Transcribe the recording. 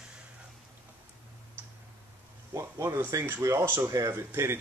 One of the things we also have at Pettit